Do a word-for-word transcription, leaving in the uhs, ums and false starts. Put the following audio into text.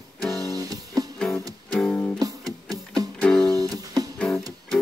(no speech)